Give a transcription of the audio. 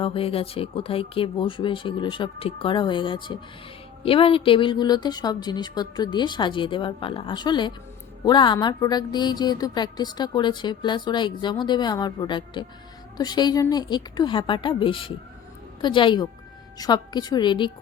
হয়ে গেছে, কোথায় কে বসবে সেগুলো সব ঠিক করা হয়ে গেছে। এবারে টেবিলগুলোতে সব জিনিসপত্র দিয়ে সাজিয়ে দেওয়ার পালা। আসলে ওরা আমার প্রোডাক্ট দিয়েই যেহেতু প্র্যাকটিসটা করেছে, প্লাস ওরা এক্সামও দেবে আমার প্রোডাক্টে, তো সেই জন্য একটু হ্যাপাটা বেশি। তো যাই হোক, সব কিছু রেডি।